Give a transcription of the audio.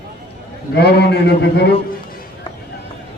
గౌరవనీయులు పెద్దలు.